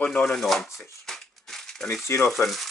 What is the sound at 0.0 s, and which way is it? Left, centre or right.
Speech, centre.